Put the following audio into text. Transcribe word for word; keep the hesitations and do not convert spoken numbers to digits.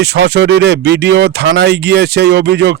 সশরীরে বিডিও থানায় গিয়ে সেই অভিযোগ।